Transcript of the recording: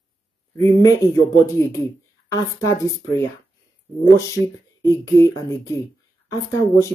Remain in your body again. After this prayer, worship again and again. After worship.